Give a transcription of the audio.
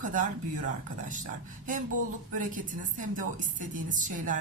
Kadar büyür arkadaşlar. Hem bolluk bereketiniz hem de o istediğiniz şeyler.